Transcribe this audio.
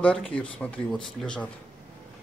Подарки, Ир, смотри, вот лежат.